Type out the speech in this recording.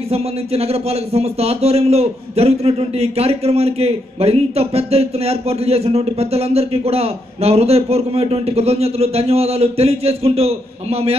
సంబంధించి నగరపాలక సంస్థ ఆధ్వర్యంలో జరుగుతున్నటువంటి ఈ కార్యక్రమానికి మరి ఇంత పెద్ద ఎత్తున ఏర్పాట్లు చేసినటువంటి పెద్దలందరికీ కూడా నా హృదయపూర్వకమైనటువంటి కృతజ్ఞతలు, ధన్యవాదాలు తెలియజేసుకుంటూ అమ్మ మీ.